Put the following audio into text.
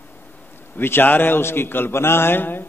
विचार है, उसकी कल्पना है।